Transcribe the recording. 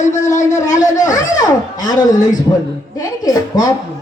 మంది లాగినా రాలేదు. రాలేదు. ఆడవాళ్ళకి లేచిపోయింది. దేనికి? కోపం.